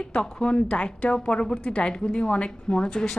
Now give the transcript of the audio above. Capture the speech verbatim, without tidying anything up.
তখন ডায়েটটাও, পরবর্তী ডায়েটগুলিও অনেক মনোযোগের সাথে।